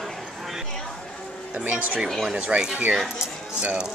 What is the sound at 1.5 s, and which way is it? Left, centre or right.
Speech, right.